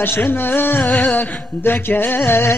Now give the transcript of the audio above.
Yaşını döker.